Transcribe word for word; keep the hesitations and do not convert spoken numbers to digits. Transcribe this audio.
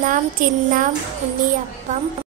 തിന്നാം തിന്നാം ഉണ്ണിയപ്പം.